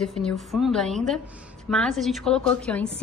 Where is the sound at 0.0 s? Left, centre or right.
Centre.